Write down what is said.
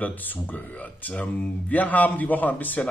Dazugehört. Wir haben die Woche ein bisschen